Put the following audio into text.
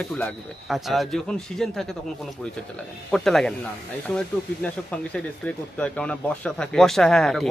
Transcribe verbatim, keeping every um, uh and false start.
একটু লাগবে। আচ্ছা। আর যখন সিজন থাকে তখন কোনো পরিচর্যা লাগে না, করতে লাগে না। না না, এই সময় একটু কীটনাশক ফাঙ্গিসাইড স্প্রে করতে হয়, কেননা বর্ষা থাকে, বর্ষা, হ্যাঁ, ঠিক।